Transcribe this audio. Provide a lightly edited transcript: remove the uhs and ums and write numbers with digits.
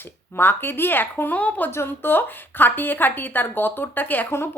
মাকে দিয়ে এখনও পর্যন্ত খাটিয়ে খাটিয়ে তার গতরটাকে এখনও।